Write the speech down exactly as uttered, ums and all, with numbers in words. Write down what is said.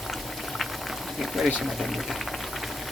이렇게 끓이시면 됩니다.